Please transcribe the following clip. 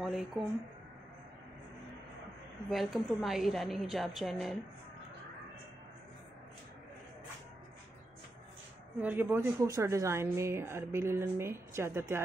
Alaikum. Welcome to my Irani hijab channel. और ये बहुत ही खूबसूरत डिज़ाइन में अरबी लीलन में चादर तैयार।